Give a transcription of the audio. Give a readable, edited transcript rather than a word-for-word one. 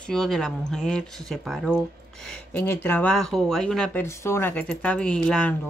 De la mujer, se separó. En el trabajo hay una persona que te está vigilando.